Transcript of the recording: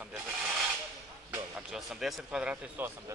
Znači 80 kvadrata i 180.